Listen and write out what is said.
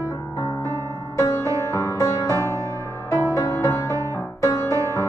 (no speech)